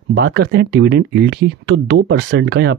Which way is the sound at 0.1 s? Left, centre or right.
Right.